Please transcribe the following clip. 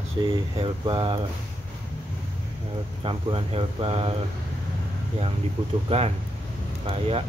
Si herbal, campuran herbal yang dibutuhkan kayak.